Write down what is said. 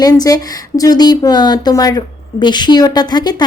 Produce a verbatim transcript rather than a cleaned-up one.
যে যদি তোমার বেশি ওটা থাকে।